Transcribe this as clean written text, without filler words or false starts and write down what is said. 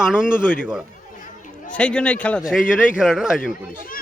আনন্দ তৈরি করা, সেই জন্য এই খেলা। সেই জন্যই খেলাটার আয়োজন করেছি।